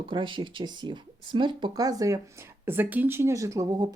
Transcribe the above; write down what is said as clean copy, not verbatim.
Кращих часів. Смерть показує закінчення житлового.